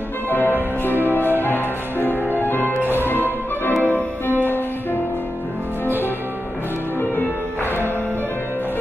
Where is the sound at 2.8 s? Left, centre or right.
Right.